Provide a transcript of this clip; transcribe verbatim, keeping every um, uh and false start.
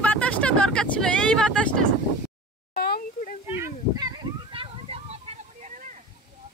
বাতাসটা দরকার ছিল, এই বাতাসটা। কম করে।